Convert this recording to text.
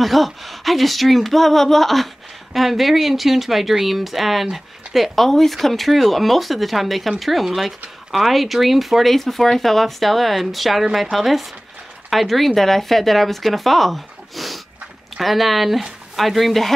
Like, oh, I just dreamed blah, blah, blah. And I'm very in tune to my dreams, and they always come true. Most of the time they come true. Like, I dreamed 4 days before I fell off Stella and shattered my pelvis. I dreamed that I fed that I was going to fall. And then I dreamed ahead.